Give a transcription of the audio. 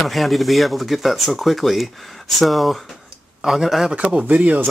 Kind of handy to be able to get that so quickly. So I have a couple videos.